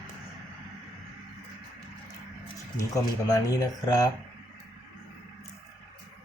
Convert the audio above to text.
คลิปนี้ก็มีประมาณนี้นะครับ